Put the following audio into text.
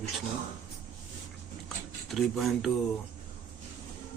ఇచ్చిన 3.